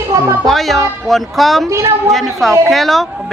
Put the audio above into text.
Apwoyo won kom Jennifer Okello.